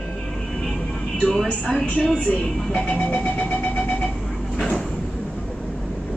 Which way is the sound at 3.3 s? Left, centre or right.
Left.